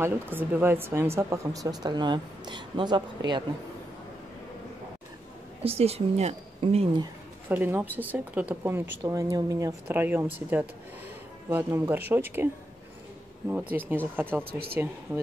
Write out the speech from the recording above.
Малютка забивает своим запахом все остальное. Но запах приятный. Здесь у меня мини-фаленопсисы. Кто-то помнит, что они у меня втроем сидят в одном горшочке. Ну вот здесь не захотел цвести.